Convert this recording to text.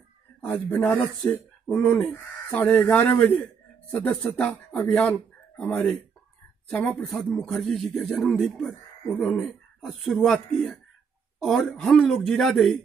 आज बनारस से उन्होंने 11:30 बजे सदस्यता अभियान हमारे श्यामा प्रसाद मुखर्जी जी के जन्मदिन पर उन्होंने आज शुरुआत की है। और हम लोग जीरादेई।